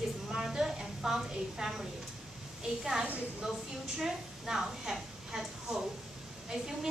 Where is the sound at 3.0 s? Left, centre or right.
Right.